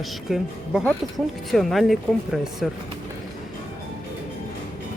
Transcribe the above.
Багатофункціональний компресор.